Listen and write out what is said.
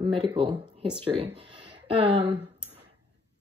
Medical history.